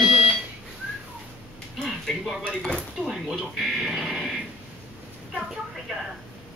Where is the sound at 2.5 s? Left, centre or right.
Centre.